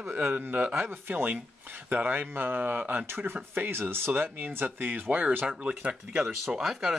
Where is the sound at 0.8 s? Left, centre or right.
Right.